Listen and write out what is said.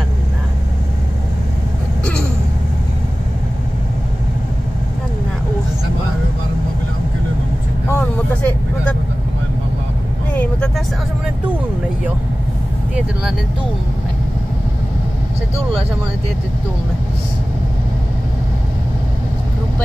Jännää. Jännää uskoa. Tämä yö varmaan vielä on kylmä, mutta sitten On, mutta niin, mutta tässä on semmoinen tunne jo. Tietynlainen tunne. Se tulee semmoinen tietty tunne.